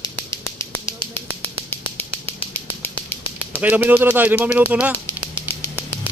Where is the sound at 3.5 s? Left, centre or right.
Centre.